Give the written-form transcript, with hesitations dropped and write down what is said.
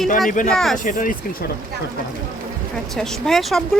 নেবেন আপনারা সেটার স্ক্রিনশট পাঠাবেন। আচ্ছা ভাইয়া, সবগুলো।